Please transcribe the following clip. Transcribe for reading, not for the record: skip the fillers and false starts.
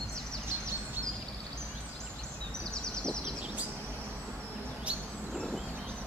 (no speech)